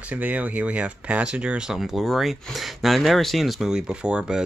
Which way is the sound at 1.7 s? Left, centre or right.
Centre.